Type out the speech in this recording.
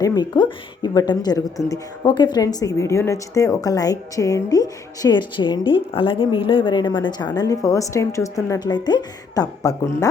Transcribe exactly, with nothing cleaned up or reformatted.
మీకు ఇవ్వటం జరుగుతుంది. ఓకే ఫ్రెండ్స్, ఈ వీడియో నచ్చితే ఒక లైక్ చేయండి, షేర్ చేయండి. అలాగే మీలో ఎవరైనా మన ఛానల్ని ఫస్ట్ టైం చూస్తున్నట్లయితే తప్పకుండా.